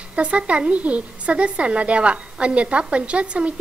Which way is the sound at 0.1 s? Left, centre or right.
Right.